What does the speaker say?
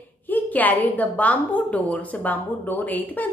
He carried the bamboo door. ସେ bamboo door ଏଇଥିପାଇଁ।